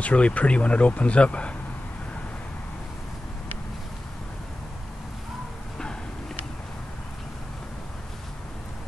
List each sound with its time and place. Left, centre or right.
0.0 s speech: left